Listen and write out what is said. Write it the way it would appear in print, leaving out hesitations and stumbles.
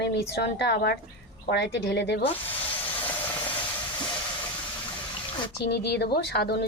মিশ্রণটা আবার কড়াইতে ঢেলে দেব। চিনি দিয়ে দেবো স্বাদ অনুযায়ী।